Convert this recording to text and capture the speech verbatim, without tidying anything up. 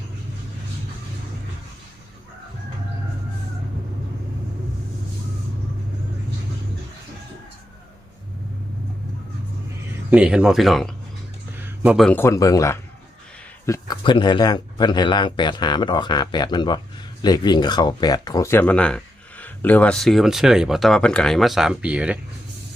นี่เห็นบ่พี่น้อง มาเบิ่งคนเบิ่งล่ะ เพิ่นให้แรงเพิ่นให้ล่างแปดหามันออกหาแปดมันบ่เลขวิ่งกับเข้าแปดของเสียมนา หรือว่าซื้อมันเชยบ่แต่ว่าเพิ่นก็ให้มาสามปีแล้วเด้